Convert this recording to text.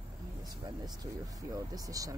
Let me just run this through your field. This is